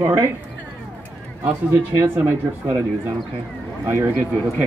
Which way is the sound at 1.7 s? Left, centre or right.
Right.